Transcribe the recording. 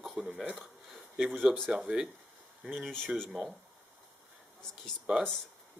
Chronomètre et vous observez minutieusement ce qui se passe.